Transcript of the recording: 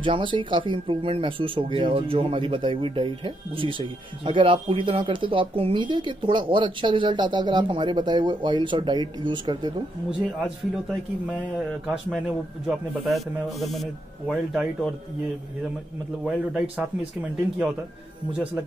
हिजामा से ही काफ़ी इंप्रूवमेंट महसूस हो गया और जो हमारी बताई हुई डाइट है उसी से ही। अगर आप पूरी तरह करते तो आपको उम्मीद है कि थोड़ा और अच्छा रिजल्ट आता अगर आप हमारे बताए हुए ऑयल्स और डाइट यूज़ करते तो? मुझे आज फील होता है कि मैं काश मैंने वो जो आपने बताया था, मैं अगर मैंने ऑयल डाइट और ये मतलब ऑयल और डाइट साथ में इसके मेंटेन किया होता, मुझे ऐसा लगता।